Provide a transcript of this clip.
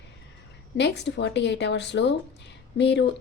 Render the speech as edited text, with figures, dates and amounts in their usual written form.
next 48 అవర్స్లో మీరు